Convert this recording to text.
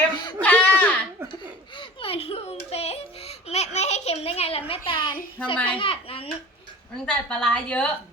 มจ้า เหมือนภูมิเป๊ะไม่ให้เค็มได้ไงล่ะแม่ตาล ทำไม สักขนาดนั้น มันใส่ปลาร้าเยอะ